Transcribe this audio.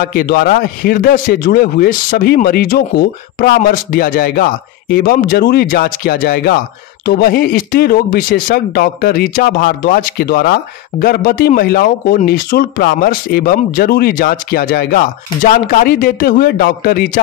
के द्वारा हृदय से जुड़े हुए सभी मरीजों को परामर्श दिया जाएगा एवं जरूरी जांच किया जाएगा। तो वहीं स्त्री रोग विशेषज्ञ डॉक्टर ऋचा भारद्वाज के द्वारा गर्भवती महिलाओं को निःशुल्क परामर्श एवं जरूरी जांच किया जाएगा। जानकारी देते हुए डॉक्टर ऋचा।